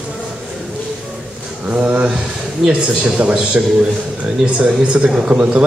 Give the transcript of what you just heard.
Nie chcę się wdawać w szczegóły, nie chcę tego komentować.